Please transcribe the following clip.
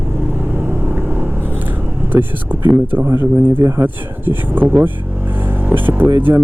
Tutaj się skupimy trochę, żeby nie wjechać gdzieś w kogoś. Jeszcze pojedziemy.